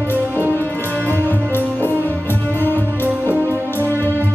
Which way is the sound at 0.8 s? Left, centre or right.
Right.